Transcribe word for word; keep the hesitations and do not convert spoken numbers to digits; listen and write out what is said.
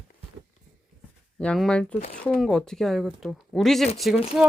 양말 또 추운 거 어떻게 알고 또. 우리 집 지금 추워.